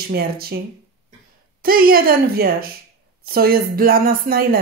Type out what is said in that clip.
Śmierci. Ty jeden wiesz, co jest dla nas najlepsze.